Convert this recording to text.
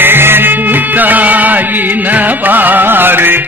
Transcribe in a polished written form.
கூத்தாயினவாறு.